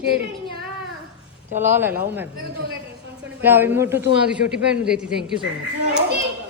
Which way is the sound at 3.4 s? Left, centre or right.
Centre.